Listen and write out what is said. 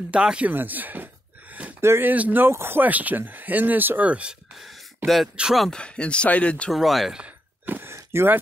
Documents. There is no question in this earth that Trump incited to riot. You have